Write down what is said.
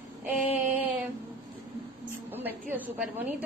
Un vestido súper bonito.